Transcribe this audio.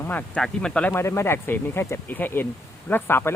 มากๆจากที่มันตอนแรกไม่ได้อักเสบมีแค่เจ็บแค่เอ็นรักษาไป